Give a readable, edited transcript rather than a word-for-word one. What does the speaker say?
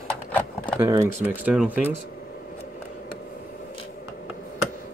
Preparing some external things.